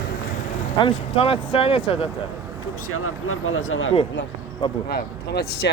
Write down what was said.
Həmiş tana çiçəyi neçədir ata? Fuksiyalar, bunlar balacalardır. Bu. Bunlar. Bax bu. Hə, tana çiçəyi.